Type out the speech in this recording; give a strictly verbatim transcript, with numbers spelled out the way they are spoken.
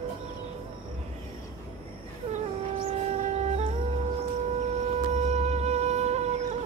(no speech)